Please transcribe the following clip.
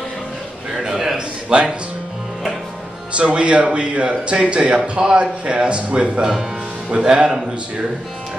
Fair enough. Yes. Lancaster. So we taped a podcast with Adam, who's here.